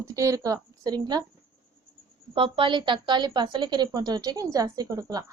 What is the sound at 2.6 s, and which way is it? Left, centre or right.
A woman's voice, right.